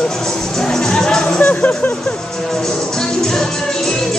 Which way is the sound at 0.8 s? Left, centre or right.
Centre.